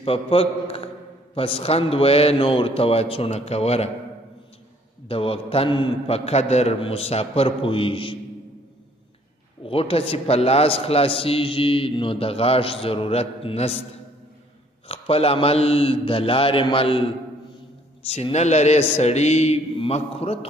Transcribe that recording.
په پک پسخند وې نو ورته وایه څوڼکوره. د وطن په قدر مساپر پوهېږي. غوټه چې په لاس خلاصېږي نو د غاښ ضرورت نسته. خپل عمل د لارې مل، چې نه لرې سړي مه کورت.